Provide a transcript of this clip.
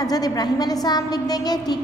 हज़रत इब्राहीम अलैहिस्सलाम लिख देंगे, ठीक।